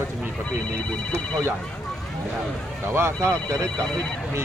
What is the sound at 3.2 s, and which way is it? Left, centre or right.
Speech, right.